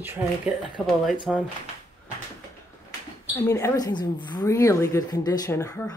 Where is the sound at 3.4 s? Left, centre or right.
Centre.